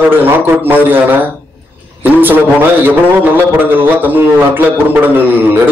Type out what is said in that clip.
Knock out மாதிரியான, இன்னும் சொல்ல போனால் எவ்வளவோ நல்ல படங்கள்லாம் தமிழ்நாட்டில் குறும்படங்கள்.